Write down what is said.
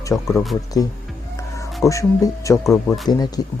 চক্রবর্তী। কৌশাম্বী চক্রবর্তী নাকি।